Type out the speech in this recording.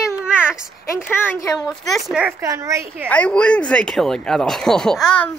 Max and killing him with this Nerf gun right here. I wouldn't say killing at all.